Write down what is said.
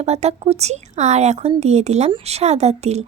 পাতা কুচি, আর এখন দিয়ে দিলাম সাদা তিল।